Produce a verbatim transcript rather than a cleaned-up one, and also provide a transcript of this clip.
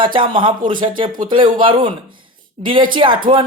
महापुरुषाचे पुतळे उभारून दिल्याची आठवण.